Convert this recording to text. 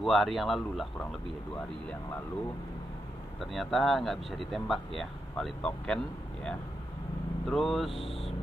2 hari yang lalu lah, kurang lebih ya, 2 hari yang lalu ternyata nggak bisa ditembak ya, valid token ya. Terus.